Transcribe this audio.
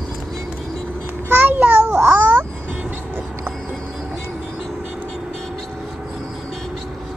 Hello.